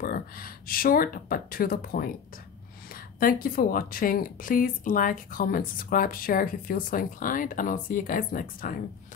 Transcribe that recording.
Short but to the point. Thank you for watching. Please like, comment, subscribe, share if you feel so inclined, and I'll see you guys next time.